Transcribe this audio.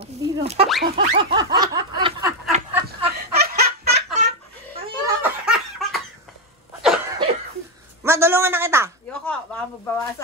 Hindi na. Matulungan na kita. Yoko, baka magbawasan.